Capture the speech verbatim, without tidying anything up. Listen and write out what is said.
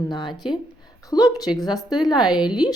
Кімнаті хлопчик застеляє ліжко.